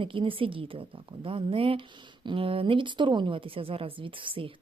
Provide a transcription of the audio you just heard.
І не сидіти отак, от, да? Не відсторонюватися зараз від всіх.